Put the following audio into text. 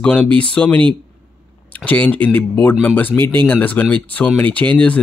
Going to be so many change in the board members meeting, and there's going to be so many changes.